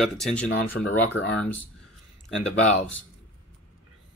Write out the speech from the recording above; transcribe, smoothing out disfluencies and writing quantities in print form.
Got the tension on from the rocker arms and the valves.